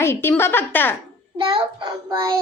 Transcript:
टिंब फक्त.